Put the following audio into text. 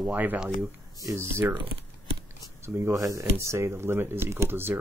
Y value is 0. So we can go ahead and say the limit is equal to 0.